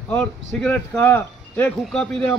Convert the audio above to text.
और सिगरेट का, एक हुक्का पी रहे।